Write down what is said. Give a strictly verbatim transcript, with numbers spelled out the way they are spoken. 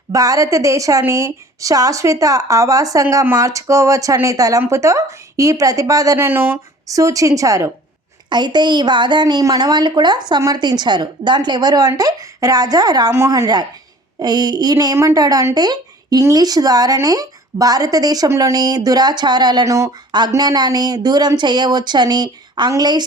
భారతదేశాన్ని శాశ్వత ఆవాసంగా మార్చుకోవచ్చనే తలంపుతో ఈ ప్రతిపాదనను సూచించారు. అయితే ఈ వాదాన్ని మన వాళ్ళు కూడా సమర్థించారు. దాంట్లో ఎవరు అంటే రాజా రామ్మోహన్ రాయ్. ఈయన ఏమంటాడు అంటే, ఇంగ్లీష్ ద్వారానే భారతదేశంలోని దురాచారాలను, అజ్ఞానాన్ని దూరం చేయవచ్చని ఆంగ్లేయ.